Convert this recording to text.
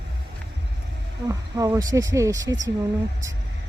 অবশেষে এসেছি মনে হচ্ছে।